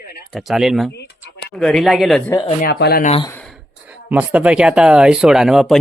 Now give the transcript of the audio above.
तर चालेल मग घरी लागेलच आणि आपल्याला ना मस्तपैकी आता सोडा ना.